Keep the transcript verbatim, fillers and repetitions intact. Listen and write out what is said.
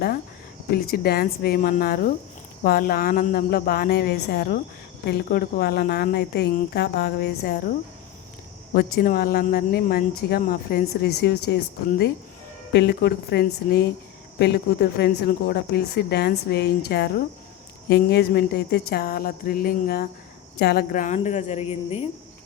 పిలిచి డ్యాన్స్ వేయమన్నారు. వాళ్ళు ఆనందంలో బాగానే వేశారు. పెళ్ళికొడుకు వాళ్ళ నాన్న అయితే ఇంకా బాగా వేశారు. వచ్చిన వాళ్ళందరినీ మంచిగా మా ఫ్రెండ్స్ రిసీవ్ చేసుకుంది. పెళ్ళికొడుకు ఫ్రెండ్స్ని, పెళ్ళి కూతురు ఫ్రెండ్స్ని కూడా పిలిచి డ్యాన్స్ వేయించారు. ఎంగేజ్మెంట్ అయితే చాలా థ్రిల్లింగ్గా, చాలా గ్రాండ్గా జరిగింది.